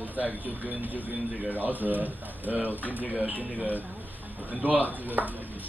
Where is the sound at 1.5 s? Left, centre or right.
Right.